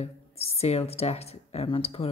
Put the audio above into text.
Sealed debt and to put